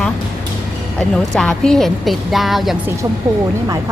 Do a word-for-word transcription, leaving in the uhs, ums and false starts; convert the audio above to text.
หนูจ๋าพี่เห็นติดดาวอย่างสีชมพูนี่หมายความ